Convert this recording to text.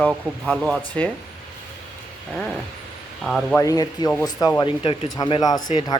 খুব ভালো আছে। হ্যাঁ, আর ওয়ারিংয়ের কি অবস্থা? ওয়ারিংটা একটু ঝামেলা আছে।